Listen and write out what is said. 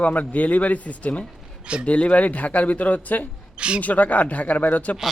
আমরা ডেলিভারি সিস্টেমে। তো ডেলিভারি ঢাকার ভিতরে হচ্ছে 300 টাকা আর ঢাকার বাইরে হচ্ছে।